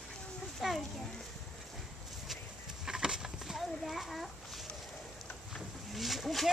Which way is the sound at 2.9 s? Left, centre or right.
Centre.